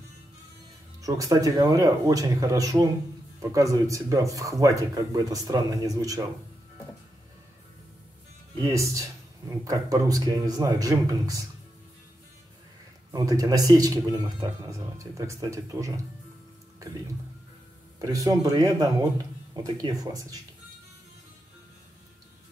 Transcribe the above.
Что, кстати говоря, очень хорошо показывает себя в хвате, как бы это странно ни звучало. Есть, как по-русски, я не знаю, jimpings. Вот эти насечки, будем их так называть. Это, кстати, тоже клин. При всем при этом вот такие фасочки.